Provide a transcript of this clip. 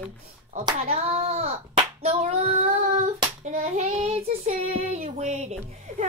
All tied up, no love, and I hate to see you waiting.